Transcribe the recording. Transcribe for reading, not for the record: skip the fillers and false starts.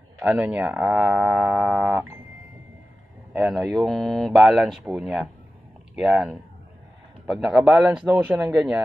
Ano niya, ayan o, yung balance po niya. Yan. Pag nakabalance na ho siya ng ganyan,